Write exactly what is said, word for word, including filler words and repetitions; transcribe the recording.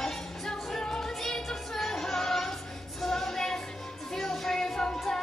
Zo'n groot intocht gehad. Gewoon weg, te veel voor je fantasie.